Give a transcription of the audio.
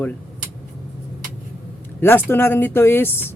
Last two natin dito is